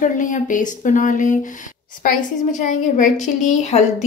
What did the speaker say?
कर लें या पेस्ट बना लें। स्पाइसेस में जाएंगे रेड चिली, हल्दी।